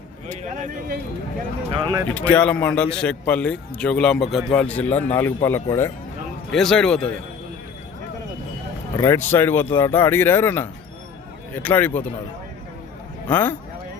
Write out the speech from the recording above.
ఇటిక్యాల మండల్, షేక్పల్లి, జోగులాంబ గద్వాల్ జిల్లా, నాలుగు పళ్ళ కోడే. ఏ సైడ్ పోతుంది? Right side పోతుందట. అడిగిరా ఎవరన్నా? ఎట్లా అడిగిపోతున్నారు? ఆ?